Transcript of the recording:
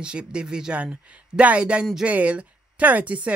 Division. Died in jail 37.